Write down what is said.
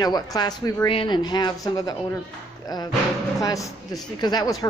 What class we were in and have some of the older class, because that was her.